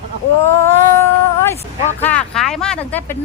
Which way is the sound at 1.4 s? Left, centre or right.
Centre.